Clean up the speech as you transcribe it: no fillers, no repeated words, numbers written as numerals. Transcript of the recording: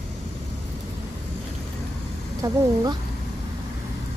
잡은 건가?